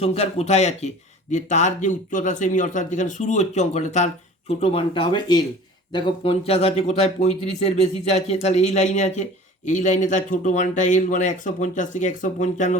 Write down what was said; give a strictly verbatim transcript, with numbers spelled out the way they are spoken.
সংখ্যার কোথায় আছে, দিয়ে তার যে উচ্চতা সেমি, অর্থাৎ যেখানে শুরু হচ্ছে অঙ্কটা, তার ছোটো মানটা হবে এল। দেখো, পঞ্চাশ আছে কোথায়? পঁয়ত্রিশের বেশিতে আছে, তাহলে এই লাইনে আছে। এই লাইনে তার ছোটো মানটা এল, মানে একশো পঞ্চাশ থেকে একশো পঞ্চান্ন।